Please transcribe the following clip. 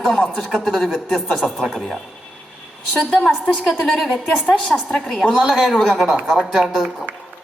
മസ്തിഷ്കത്തിലൊരു വ്യത്യസ്ത ശസ്ത്രക്രിയ. ശുദ്ധ മസ്തിഷ്കത്തിലൊരു വ്യത്യസ്ത ശസ്ത്രക്രിയ. ഒരു നല്ല കൈ കൊടുക്കാം കേട്ടോ, കറക്റ്റായിട്ട്.